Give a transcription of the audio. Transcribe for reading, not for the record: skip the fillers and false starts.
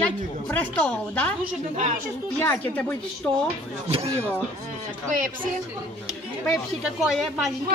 Простого, да? 5, это будет 100 пиво. Пепси. Пепси какое? Маленькое.